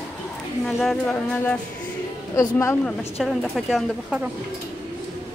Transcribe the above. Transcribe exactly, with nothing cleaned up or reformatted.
Nələr var, nələr. Özümə almıram, gələn dəfə gələndə baxaram.